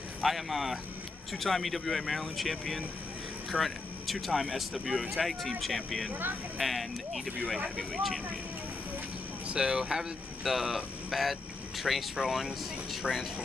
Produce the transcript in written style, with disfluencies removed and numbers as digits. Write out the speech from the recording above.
I am a two-time EWA Maryland champion, current two-time SWO Tag Team champion, and EWA Heavyweight champion. So how did the Bad Trace Rawlings transform?